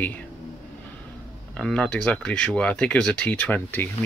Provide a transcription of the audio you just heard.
I'm not exactly sure. I think it was a T20. Let me